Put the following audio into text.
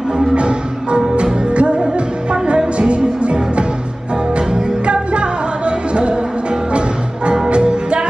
卻奔向前，跟他登場。